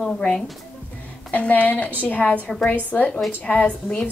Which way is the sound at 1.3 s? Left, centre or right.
Left.